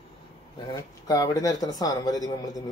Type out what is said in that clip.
അങ്ങനെ കാവടി നിരത്തുന്ന സാധനം വരെ നമ്മൾ.